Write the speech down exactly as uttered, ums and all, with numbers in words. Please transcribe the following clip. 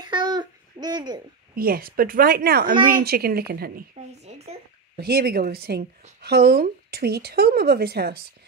Home doo. Yes, but right now I'm reading Chicken Licken, honey. Here we go. We're saying home, tweet, home above his house.